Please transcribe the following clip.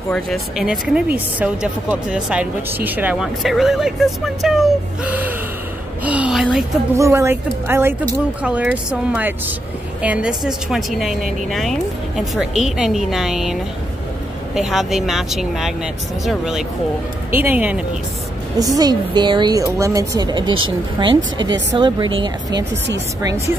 Gorgeous, and it's going to be so difficult to decide which t-shirt I want because I really like this one too. Oh, I like the blue. I like the blue color so much. And this is $29.99, and for $8.99 they have the matching magnets. Those are really cool. $8.99 a piece. This is a very limited edition print. It is celebrating Fantasy Springs. He's